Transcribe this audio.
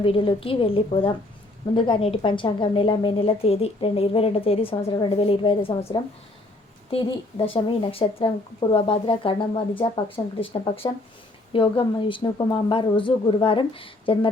వీడియోలోకి వెళ్ళిపోదాం. ముందుగా నేటి పంచాంగం. నెల మే నెల, తేదీ 22 తేదీ, సంవత్సరం 2025 సంవత్సరం. తిథి దశమి, నక్షత్రం పూర్వభాద్ర, కర్ణం వనిజ, పక్షం కృష్ణపక్షం, యోగం విష్ణుకుమాంబ, రోజు గురువారం. జన్మ.